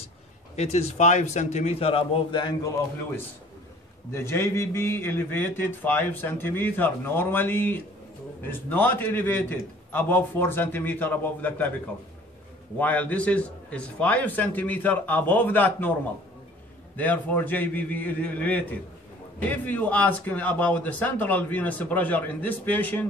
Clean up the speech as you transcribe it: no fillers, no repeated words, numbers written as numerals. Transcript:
It is 5 centimeter above the angle of Lewis. The JVP elevated 5 centimeter. Normally is not elevated above 4 centimeter above the clavicle, while this is 5 centimeter above that normal. Therefore, JVP is elevated. If you ask me about the central venous pressure in this patient,